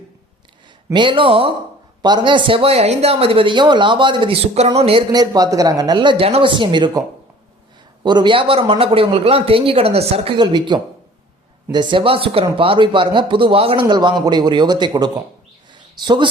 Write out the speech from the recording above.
மேலும் பாருங்கள், செவ்வாய் 5ஆம் அதிபதியும் லாபாதிபதி சுக்கிரனும் நேருக்கு நேர் பார்த்துக்கிறாங்க. நல்ல ஜனவசியம் இருக்கும். ஒரு வியாபாரம் பண்ணக்கூடியவங்களுக்கெல்லாம் தேங்கி கிடந்த சரக்குகள் விற்கும். இந்த செவ்வாய் சுக்கிரன் பார்வை பாருங்கள், புது வாகனங்கள் வாங்கக்கூடிய ஒரு யோகத்தை கொடுக்கும். சொகுசு.